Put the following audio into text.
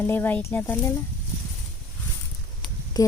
લેવાય એટલે તો લેલા.